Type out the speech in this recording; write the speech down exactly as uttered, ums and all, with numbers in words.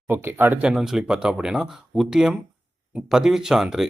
Okay, அடுத்து என்னன்னு சொல்லி பார்த்தோம் அப்படின்னா உத்தியம் பதிவுச்சான்று.